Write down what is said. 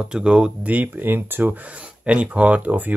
To go deep into any part of your